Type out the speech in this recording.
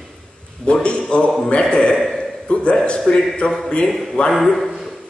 Body or matter to the spirit of being one with.